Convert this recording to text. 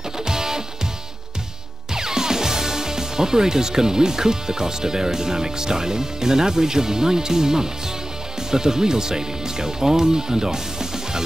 Operators can recoup the cost of aerodynamic styling in an average of 19 months, but the real savings go on and on.